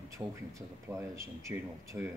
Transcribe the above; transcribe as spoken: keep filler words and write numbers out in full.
Talking to the players in general terms.